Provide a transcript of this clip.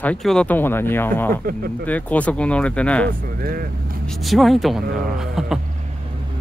最強だと思うな、ニアンは。で、高速も乗れてね。そうですよね。一番いいと思うんだよな。